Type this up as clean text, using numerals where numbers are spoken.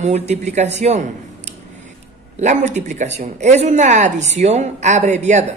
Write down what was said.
Multiplicación. La multiplicación es una adición abreviada.